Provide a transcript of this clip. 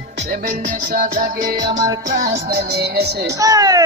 প্রেমের নেশা জাগে আমার ক্লাস নাইনে এসে।